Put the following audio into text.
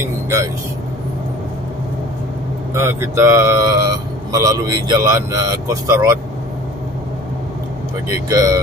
Guys. Kita melalui jalan Coastal Road pergi ke